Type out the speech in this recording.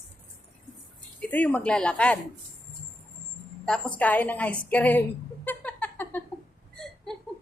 Ito yung maglalakad. Tapos kain ng ice cream.